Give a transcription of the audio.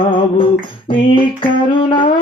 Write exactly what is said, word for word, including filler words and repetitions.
నీ కరుణ.